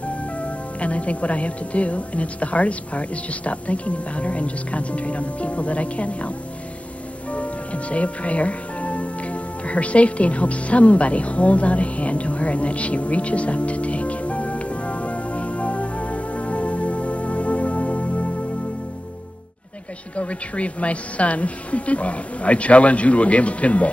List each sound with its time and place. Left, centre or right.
0.4 s speech: left
7.2 s music: left
20.2 s speech: left